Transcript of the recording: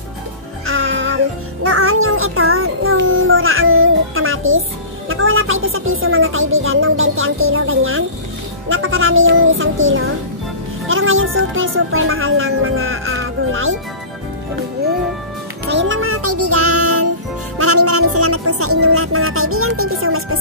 Noon yung ito, nung mura ang kamatis, naku, wala pa ito sa piso mga kaibigan, nung 20 ang kilo, ganyan. Napakarami yung isang kilo. Pero ngayon super, super mahal ng mga gulay. So yun lang mga kaibigan. Maraming maraming salamat po sa inyong lahat mga kaibigan. Thank you so much po.